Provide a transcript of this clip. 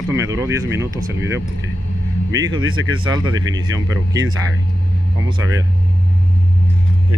Me duró 10 minutos el video porque mi hijo dice que es alta definición, pero quién sabe. Vamos a ver.